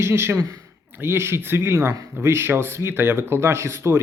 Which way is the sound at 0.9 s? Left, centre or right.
Right.